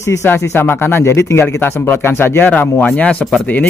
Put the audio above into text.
Sisa-sisa makanan. Jadi tinggal kita semprotkan saja ramuannya seperti ini.